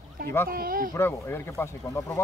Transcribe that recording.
Y bajo, y pruebo, a ver qué pasa. Y cuando ha probado.